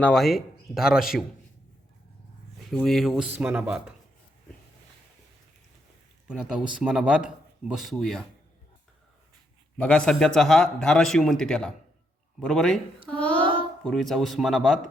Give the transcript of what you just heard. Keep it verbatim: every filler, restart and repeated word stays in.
नाव आहे धाराशिव, हे उस्मानाबाद. पण आता उस्मानाबाद बसूया. बघा, सध्याचा हा धाराशिव म्हणते त्याला, बरोबर आहे? पूर्वीचा उस्मानाबाद.